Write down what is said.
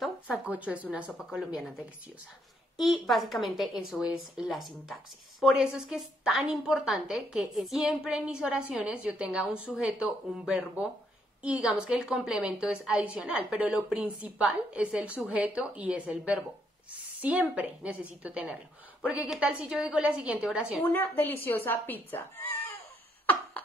Sancocho es una sopa colombiana deliciosa. Y básicamente eso es la sintaxis. Por eso es que es tan importante que siempre en mis oraciones yo tenga un sujeto, un verbo y digamos que el complemento es adicional, pero lo principal es el sujeto y es el verbo. Siempre necesito tenerlo. Porque ¿qué tal si yo digo la siguiente oración? Una deliciosa pizza.